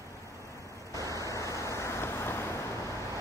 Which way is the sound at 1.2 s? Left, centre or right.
Left.